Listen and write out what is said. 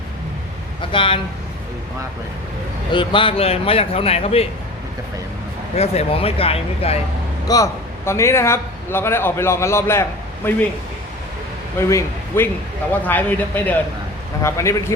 อาการ อืดมากเลย อืดมากเลยมาจากแถวไหนครับพี่ นี่เกษมครับ เพชรเกษมมองไม่ไกลไม่ไกล ก็ตอนนี้นะครับ เราก็ได้ออกไปลองกันรอบแรกไม่วิ่ง ไม่วิ่งวิ่ง แต่ว่าท้ายไม่เดินนะครับ อันนี้เป็นคลิป